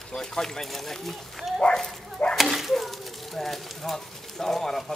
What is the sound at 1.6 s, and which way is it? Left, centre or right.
Speech, left.